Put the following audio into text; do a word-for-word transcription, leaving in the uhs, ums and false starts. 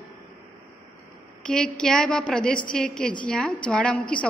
કે કયા એવા પ્રદેશ છે કે જ્યાં જ્વાળામુખી.